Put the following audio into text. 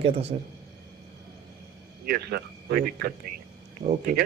किया था sir. Yes sir, कोई दिक्कत नहीं है। ओके। ठीक है।